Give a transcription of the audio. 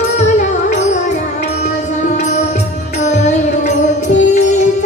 राजा अयोध्येचा.